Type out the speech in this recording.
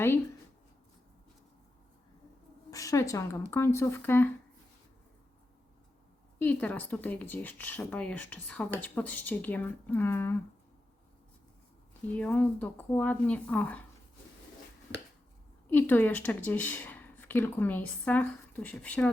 Przeciągam końcówkę. I teraz tutaj gdzieś trzeba jeszcze schować pod ściegiem ją dokładnie. O. I tu jeszcze gdzieś w kilku miejscach, tu się w środku.